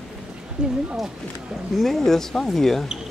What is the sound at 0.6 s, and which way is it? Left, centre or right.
Speech, centre.